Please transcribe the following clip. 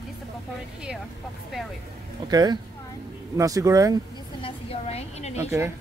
This is the favorite here, pork spare rib. Okay. Nasi goreng. This is nasi goreng Indonesian. Okay.